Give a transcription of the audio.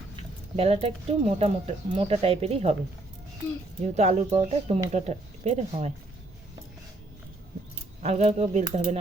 বেলাটা একটু মোটা মোটা মোটা টাইপেরই হবে, যেহেতু আলুর পরোটা একটু মোটা টাইপের হয়। আলগা করে বেলতে হবে না।